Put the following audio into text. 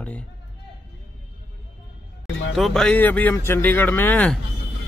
तो भाई अभी हम चंडीगढ़ में।